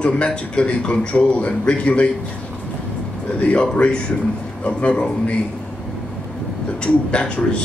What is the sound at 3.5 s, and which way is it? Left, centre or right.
Speech, left.